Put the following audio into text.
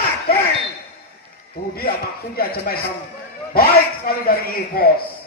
Keren. Itu dia maksudnya cemesan baik sekali dari EVOS.